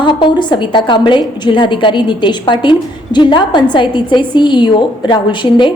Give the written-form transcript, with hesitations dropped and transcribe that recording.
महापौर सविता कांबळे, जिल्हाधिकारी नितेश पाटील, जिल्हा पंचायतीचे CEO Rahul Shinde.